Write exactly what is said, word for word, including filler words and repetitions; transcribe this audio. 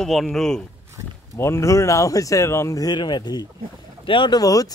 বন্ধু, বন্ধুৰ নাম হৈছে ৰণধীৰ মেধি। তেওঁতো বহুত।